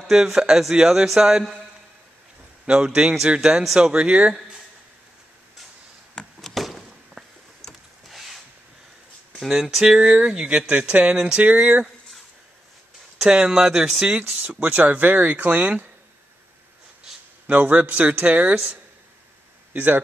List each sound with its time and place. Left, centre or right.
0.1 s speech: centre
2.6 s speech: centre
6.4 s a sound: centre
9.4 s speech: centre
9.8 s speech: right
13.2 s speech: centre
14.6 s speech: right
17.5 s speech: right
19.7 s speech: right